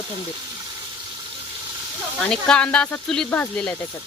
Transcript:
कोथिंबीर आणि कांदा असा चुलीत भाजलेला आहे त्याच्यात.